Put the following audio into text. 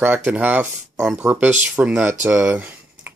Cracked in half on purpose from that.